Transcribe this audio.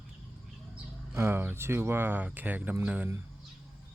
ชื่อว่าแขกดำเนิน